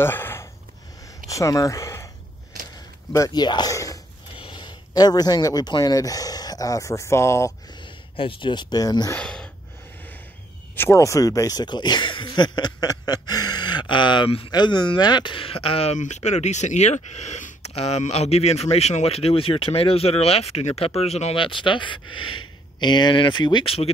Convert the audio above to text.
Summer. But yeah, everything that we planted for fall has just been squirrel food, basically. Other than that, it's been a decent year. I'll give you information on what to do with your tomatoes that are left and your peppers and all that stuff. And in a few weeks, we'll get